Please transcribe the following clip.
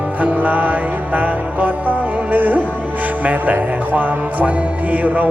ทั้งหลายต่างก็ต้องลืม แม้แต่ความฝันที่เรา